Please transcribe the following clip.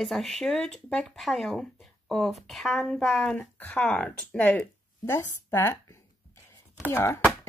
Is a huge big pile of Kanban card. Now this bit here